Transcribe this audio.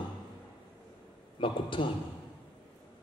Makutano.